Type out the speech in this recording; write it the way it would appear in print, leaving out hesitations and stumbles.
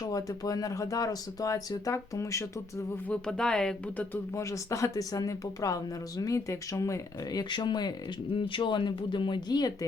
По Енергодару ситуацію так, тому що тут випадає, як будто тут може статися непоправне, розумієте, якщо ми нічого не будемо діяти.